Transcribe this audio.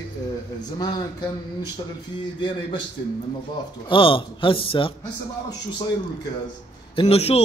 زمان كان نشتغل فيه ايدينا يبشتن من نظافته. هسه بعرف شو صاير بالكاز. انه شو.